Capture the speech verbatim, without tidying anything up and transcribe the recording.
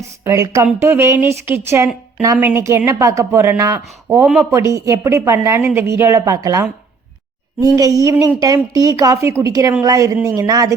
Welcome to Veni's Kitchen. நாம் இன்றைக்கி என்ன பார்க்க போகிறோன்னா, ஓமப்பொடி எப்படி பண்ணலான்னு இந்த வீடியோவில் பார்க்கலாம். நீங்கள் evening time tea, coffee குடிக்கிறவங்களா இருந்தீங்கன்னா அது.